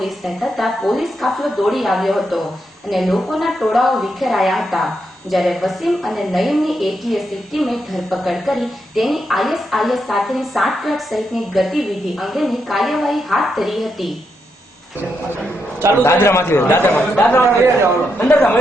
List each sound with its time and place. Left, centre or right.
0.0 s a woman's voice: centre
16.0 s a man's voice: left